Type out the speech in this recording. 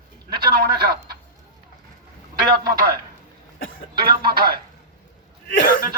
নিচে না অনেক হাত, দুই হাত মাথায়, দুই হাত মাথায়, দুই হাত নিচে।